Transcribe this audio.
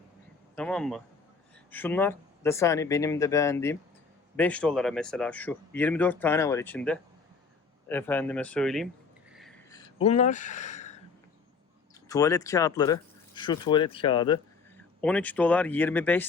Tamam mı? Şunlar Dasani, benim de beğendiğim 5 dolara mesela şu. 24 tane var içinde. Efendime söyleyeyim. Bunlar tuvalet kağıtları. Şu tuvalet kağıdı 13 dolar 25.